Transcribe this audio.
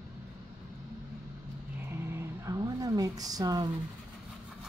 And I want to make some.